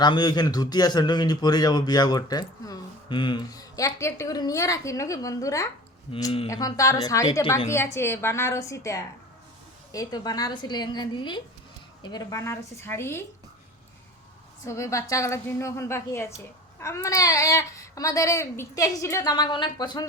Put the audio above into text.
আমি ওইখানে ধুতি আর সেন্ডো গেঞ্জি পরে যাবো বিয়া করতে। একটি একটি করে নিয়ে রাখি নাকি বন্ধুরা? এখন তো আরো শাড়িটা বাকি আছে, বানারসিটা। এই তো বানারসি লেহেঙ্গা দিলি, এবারে বানারসি শাড়ি সবে বাচ্চাগুলোর জন্য এখন বাকি আছে। মানে আমাদের বিকতে এসেছিল তো আমাকে অনেক পছন্দ।